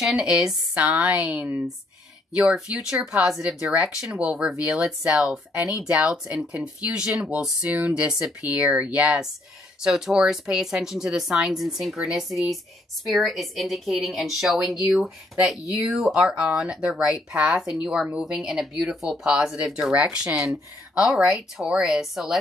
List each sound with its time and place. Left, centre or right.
0.0 s speech: centre
2.3 s speech: centre
6.2 s speech: centre
9.8 s speech: centre